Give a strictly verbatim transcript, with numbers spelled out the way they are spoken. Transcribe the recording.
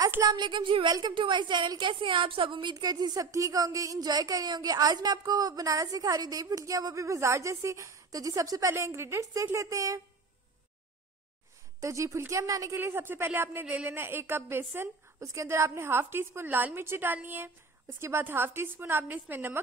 अस्सलाम वालेकुम जी, welcome to my channel. कैसे हैं आप सब? उम्मीद करती हूँ सब ठीक होंगे, इंजॉय कर रहे होंगे। आज मैं आपको बनाना सिखा रही हूँ दही फुल्कियाँ, वो भी बाजार जैसी। तो जी सबसे पहले इंग्रेडिएंट्स देख लेते हैं। तो जी फुल्कियाँ बनाने के लिए सबसे पहले आपने ले लेना है एक कप बेसन, उसके अंदर आपने हाफ टी स्पून लाल मिर्ची डालनी है। उसके बाद हाफ टी स्पून आपने इसमें नमक।